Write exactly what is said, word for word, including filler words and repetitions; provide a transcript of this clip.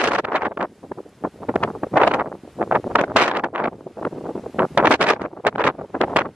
(no speech)